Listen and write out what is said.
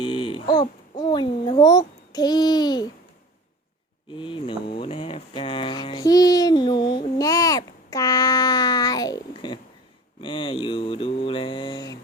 อบอุ่นทุกที ที่หนูแนบกาย ที่หนูแนบกาย แม่อยู่ดูแล